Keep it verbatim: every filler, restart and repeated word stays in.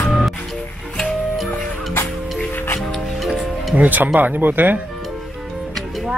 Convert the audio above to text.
오늘 잠바 안 입어도 돼?